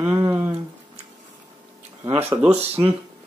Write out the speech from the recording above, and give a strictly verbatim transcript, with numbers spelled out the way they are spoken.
Hum. Nossa, docinho.